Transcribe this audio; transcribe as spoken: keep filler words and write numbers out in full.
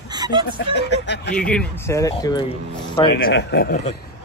You can set it to where you parts.